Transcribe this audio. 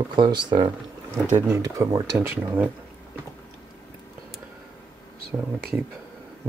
Close though. I did need to put more tension on it. So I'm going to keep